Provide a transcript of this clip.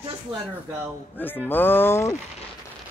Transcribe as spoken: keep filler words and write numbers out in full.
Just let her go. There's the moon.